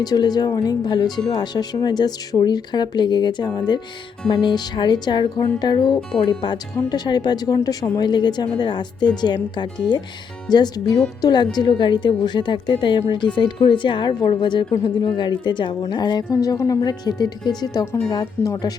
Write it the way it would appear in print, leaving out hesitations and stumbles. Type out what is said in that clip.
চলে যাওয়া অনেক ভালো ছিল। আসার সময় জাস্ট শরীর খারাপ লেগে গেছে আমাদের, মানে 4.5 ঘন্টারও পরে 5 ঘন্টা 5.5 ঘন্টা সময় লেগেছে আমাদের আসতে জ্যাম কাটিয়ে। জাস্ট বিরক্ত লাগছিল গাড়িতে বসে থাকতে, তাই আমরা ডিসাইড করেছি আর বড়বাজার কোনোদিনও গাড়িতে যাব না। আর এখন যখন আমরা খেতে ঢুকেছি তখন রাত 9টা।